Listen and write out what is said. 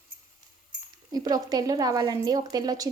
ఇప్పుడు ఒక తెల్లు రావాలండి. ఒక తెల్లు వచ్చిన.